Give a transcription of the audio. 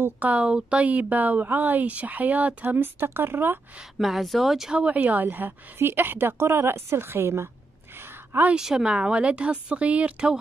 وطيبة وعايشة حياتها مستقرة مع زوجها وعيالها في إحدى قرى رأس الخيمة. عايشة مع ولدها الصغير. توها.